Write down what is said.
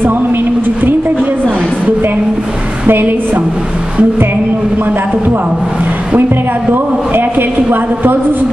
No mínimo de 30 dias antes do término da eleição, no término do mandato atual. O empregador é aquele que guarda todos os